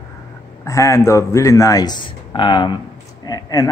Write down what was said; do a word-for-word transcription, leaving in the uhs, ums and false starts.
Hand of really nice. Um, and.